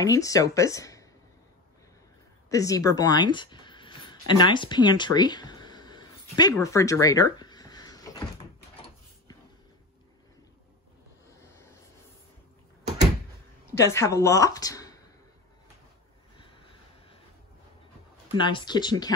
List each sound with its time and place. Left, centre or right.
0.0 s speech: centre
2.5 s speech: centre
13.7 s speech: centre
16.3 s vehicle: centre
18.3 s speech: centre